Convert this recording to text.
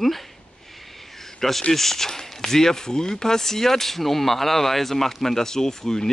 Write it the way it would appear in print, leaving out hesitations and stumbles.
Das ist sehr früh passiert. Normalerweise macht man das so früh nicht.